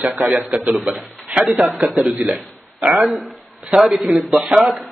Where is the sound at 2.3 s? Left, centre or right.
Right.